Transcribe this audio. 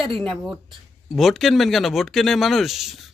না vote. Vote কিনবেন কেন? ভোট কেনে মানুষ?